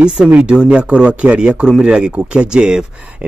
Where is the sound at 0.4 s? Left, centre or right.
Right.